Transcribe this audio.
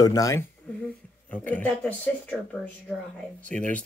9? Mm-hmm. Okay. That the Sith Troopers drive. See, there's